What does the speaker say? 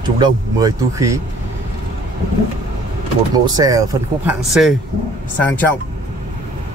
Trung Đông 10 túi khí. Một mẫu xe ở phân khúc hạng C, sang trọng.